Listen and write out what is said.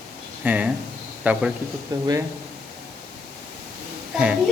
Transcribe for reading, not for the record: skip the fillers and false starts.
হ্যাঁ, তারপরে কি করতে হবে? হ্যাঁ।